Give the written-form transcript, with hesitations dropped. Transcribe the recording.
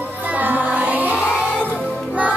My head.